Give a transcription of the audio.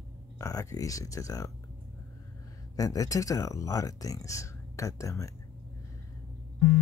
I could easily do that. Then they took out a lot of things. God damn it.